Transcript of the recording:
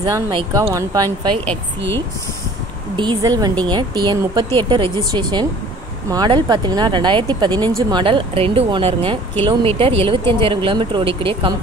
Nissan Micra 1.5 XE diesel வண்டிங்க. TN 38 registration. Model பார்த்தீங்கன்னா 2015 model, ரெண்டு ஓனருங்க. Kilometre 75,000 kilometre ஓடிக்கூடிய.